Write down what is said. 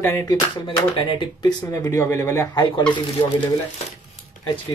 1080 pixel में देखो, 1080 pixel में वीडियो अवेलेबल है, high quality video available है, HD।